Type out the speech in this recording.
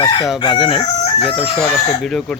5টা বাজে নাই, যেহেতু আমি 5:15 ভিডিও করছি।